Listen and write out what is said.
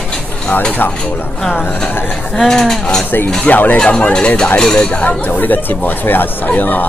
啊，都差唔多啦。啊，食完之後咧，咁我哋咧就喺呢度咧就係做呢個節目吹下水啊嘛。